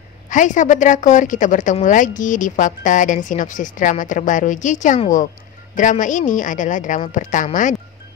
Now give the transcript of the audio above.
Hai sahabat drakor, kita bertemu lagi di fakta dan sinopsis drama terbaru Ji Chang Wook. Drama ini adalah drama pertama.